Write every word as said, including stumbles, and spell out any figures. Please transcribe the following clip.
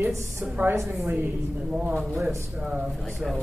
It's surprisingly long list, uh, so.